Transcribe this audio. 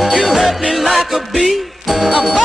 You hurt me like a bee.